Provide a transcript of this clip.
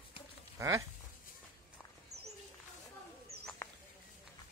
ฮะ